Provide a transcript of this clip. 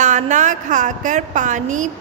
दाना खाकर पानी।